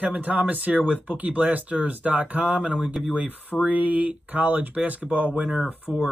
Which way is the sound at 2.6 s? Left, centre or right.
Right.